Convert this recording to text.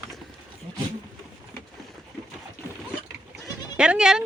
இறங்கு இறங்கு.